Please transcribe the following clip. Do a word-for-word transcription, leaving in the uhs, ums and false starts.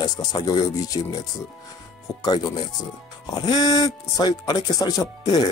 ですか、作業用ビージーエムのやつ。北海道のやつ。あれ、あれ消されちゃって、